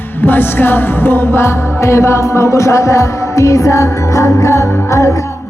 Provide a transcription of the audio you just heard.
Baśka, Bomba, Ewa, Małgorzata, Iza, Hanka, Alka.